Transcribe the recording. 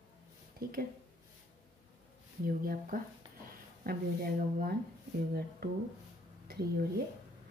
ठीक है, ये हो गया आपका। अभी हो जाएगा 1, ये हो गया 2, 3 और ये।